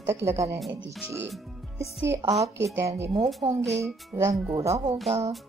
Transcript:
तक लगा रहने दीजिए। इससे आपके टैन रिमूव होंगे, रंग गोरा होगा।